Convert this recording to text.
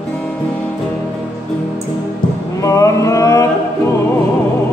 Manatu.